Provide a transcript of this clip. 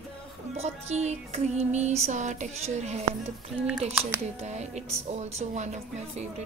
बहुत ही क्रीमी सा टेक्सचर है, मतलब क्रीमी टेक्सचर देता है। It's also one of my favourite.